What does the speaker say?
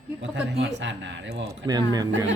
บ่ทันได้ฮอดซ่านหน้าได้เว้ากัน แม่นแม่นแม่น